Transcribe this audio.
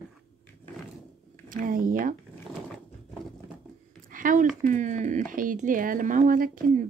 ها هي، حاولت نحيد ليها الماء ولكن.